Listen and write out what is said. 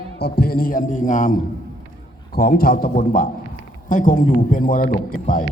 ประเพณีอันดีงาม ของชาวตำบลบะ ให้คงอยู่เป็นมรดกเก็บไป